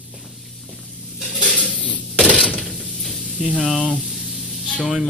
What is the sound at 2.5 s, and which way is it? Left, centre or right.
Mechanisms, centre.